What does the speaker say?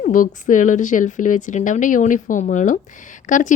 ബുക്സുകൾ ഒരു ഷെൽഫിൽ വെച്ചിട്ടുണ്ട്. അവന്റെ യൂണിഫോമുകളും.